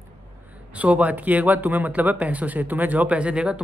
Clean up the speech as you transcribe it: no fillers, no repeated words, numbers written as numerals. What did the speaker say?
सौ बात की एक बात, तुम्हें मतलब है पैसों से, तुम्हें जो पैसे देगा।